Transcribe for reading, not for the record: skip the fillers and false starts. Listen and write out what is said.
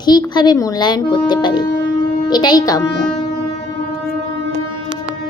ঠিকভাবে মূল্যায়ন করতে পারি, এটাই কাম্য।